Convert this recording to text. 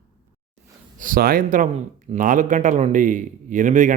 సాయంత్రం 4 గంటల నుండి 8 గంటల.